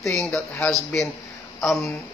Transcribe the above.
Thing that has been